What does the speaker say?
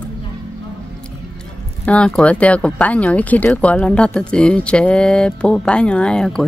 Của tiêu của ba nhỏ cái khi đó của lần đó tôi chỉ chế bố ba nhỏ ai của.